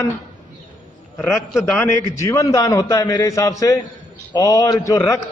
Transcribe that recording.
रक्तदान एक जीवन दान होता है मेरे हिसाब से, और जो रक्त।